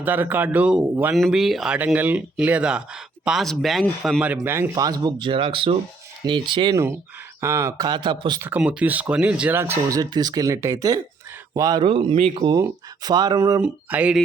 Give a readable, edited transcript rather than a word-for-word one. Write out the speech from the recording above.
Aadhaar card 1B adangal లేదా bank మరి bank passbook xerox, నీ చేను ఖాతా పుస్తకము తీసుకొని జిరాక్స్ ఒకటి తీసుకెళ్ళినట్టయితే వారు మీకు ఫారం ఐడి.